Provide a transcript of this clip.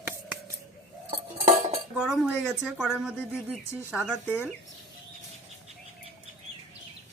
গরম হয়ে গেছে, কড়াইয়ের মধ্যে দিয়ে দিচ্ছি সাদা তেল।